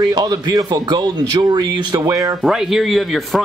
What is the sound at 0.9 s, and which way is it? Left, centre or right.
Speech, right.